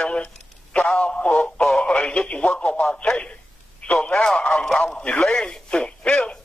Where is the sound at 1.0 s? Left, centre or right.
Left.